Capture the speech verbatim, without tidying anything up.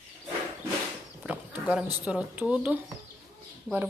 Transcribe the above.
Pronto, agora misturou tudo. Agora